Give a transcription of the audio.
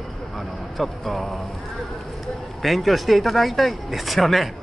ちょっと勉強していただきたいですよね。